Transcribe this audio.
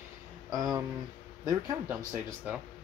They were kind of dumb stages, though.